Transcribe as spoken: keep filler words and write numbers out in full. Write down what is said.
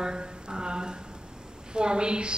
Uh, four weeks.